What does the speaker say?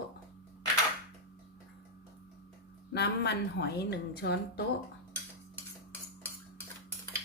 น้ำมันหอย1ช้อนโต๊ะ